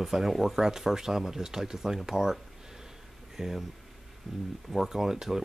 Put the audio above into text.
If I don't work right the first time, I just take the thing apart and work on it till it